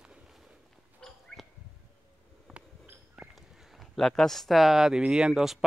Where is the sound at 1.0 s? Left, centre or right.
Centre.